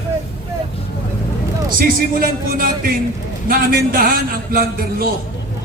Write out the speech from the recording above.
Sisimulan po natin na amendahan ang plunder law.